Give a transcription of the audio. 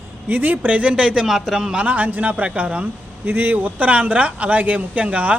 ఇది ప్రెజెంట్ అయితే మాత్రం మన అంచనా ప్రకారం ఇది ఉత్తరాంధ్ర అలాగే ముఖ్యంగా